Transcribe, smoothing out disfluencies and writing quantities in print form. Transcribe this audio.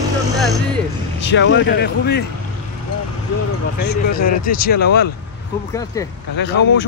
چی احوال کاکای، خوبی؟ جور بخیر. شکر، خیرتی. چی احوال؟ خوب کسته. کاکای، خو ما.